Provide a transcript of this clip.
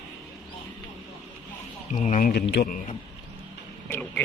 นุ่งหนังย่นๆครับ ลูก